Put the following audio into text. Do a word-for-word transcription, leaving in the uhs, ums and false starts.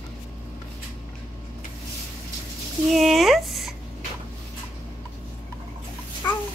Yes?